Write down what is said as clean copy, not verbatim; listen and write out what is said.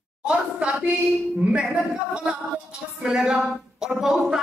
और साथ ही मेहनत का फल आपको अवश्य मिलेगा। और बहुत।